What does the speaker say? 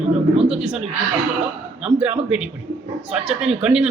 ಒಂದು ದಿವಸ ನೀವು ಮಾಡಿಕೊಂಡು ನಮ್ಮ ಗ್ರಾಮಕ್ಕೆ ಭೇಟಿ ಕೊಡಿ. ಸ್ವಚ್ಛತೆ ನೀವು ಕಣ್ಣಿಂದ.